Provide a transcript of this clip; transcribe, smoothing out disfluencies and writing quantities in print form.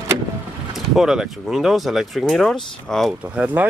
Four electric windows, electric mirrors, auto headlight.